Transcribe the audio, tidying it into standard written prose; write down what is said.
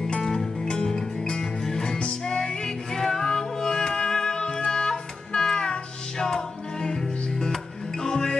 Take your world off my shoulders. Away.